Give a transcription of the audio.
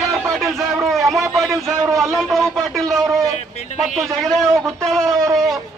ಪಾಟೀಲ್ ಸಾಹೇಬರು, ಎಂ.ವೈ. ಪಾಟೀಲ್ ಸಾಹೇಬರು, ಅಲ್ಲಮ ಪ್ರಭು ಪಾಟೀಲ್ ಅವರು ಮತ್ತು ಜಗದೇವ ಗುತ್ತೇದಾರ್ ಅವರು.